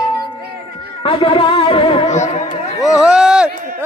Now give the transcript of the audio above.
अगं.